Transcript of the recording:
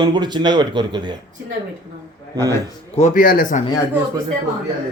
కూడా చిన్నగా పెట్టుకోరు కొద్దిగా. చిన్నగా పెట్టుకున్నాను. కోపియాలే స్వామి, అది తీసుకొచ్చి కోపియాలే.